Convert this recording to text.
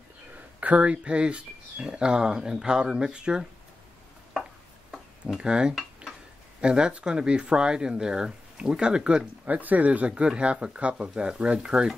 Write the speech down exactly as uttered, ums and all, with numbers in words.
Curry paste uh, and powder mixture. Okay, and that's going to be fried in there. We got a good, I'd say there's a good half a cup of that red curry.